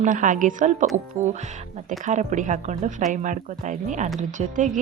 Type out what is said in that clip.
ಹಾಗೆ ಸ್ವಲ್ಪ ಉಪ್ಪು ಮತ್ತು ಖಾರ ಪುಡಿ ಹಾಕ್ಕೊಂಡು ಫ್ರೈ ಮಾಡ್ಕೋತಾ ಇದ್ದೀನಿ. ಅದ್ರ ಜೊತೆಗೆ.